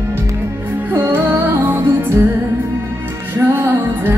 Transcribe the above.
我独自守在。